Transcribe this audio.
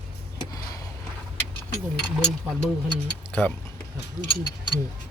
ต้องเบิ่ง ถอดเบิ่งคัน ครับ ครับ มันสิถูก